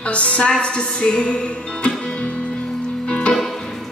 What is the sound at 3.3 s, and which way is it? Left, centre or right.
Music, centre.